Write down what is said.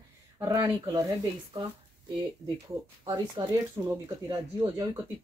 रानी colour है बे इसका, ये देखो। और इसका रेट सुनोगी कति राजी हो जाओ, कति।